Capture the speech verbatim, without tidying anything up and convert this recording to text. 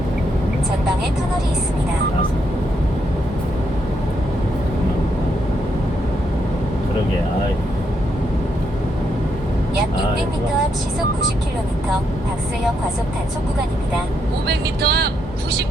전방에 터널이 있습니다. 나서. 그러게, 아이. 아, 약 육백 미터 앞 시속 구십 킬로미터 박스형 과속 단속 구간입니다. 오백 미터 앞 구십.